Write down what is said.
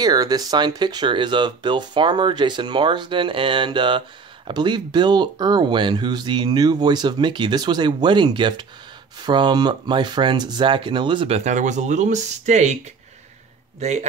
Here, this signed picture is of Bill Farmer, Jason Marsden, and I believe Bill Irwin, who's the new voice of Mickey. This was a wedding gift from my friends Zach and Elizabeth. Now, there was a little mistake. They